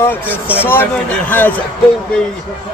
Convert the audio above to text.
Simon has bought me.